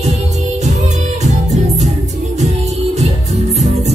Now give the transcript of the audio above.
लिए मैं तो सज गई रे।